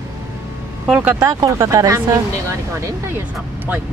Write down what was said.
कोलकाता कोलकाता रहेछ। गरेको अरे नि त यो सबै।